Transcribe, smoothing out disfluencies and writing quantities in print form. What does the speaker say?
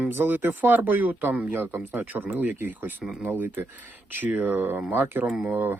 Залити фарбою, там, я там знаю, чорнил якихось налити, чи маркером.